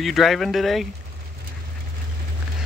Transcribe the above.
Are you driving today?